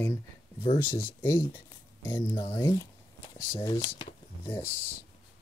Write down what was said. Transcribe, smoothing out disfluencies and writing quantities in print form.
Verses 8 and 9 says this.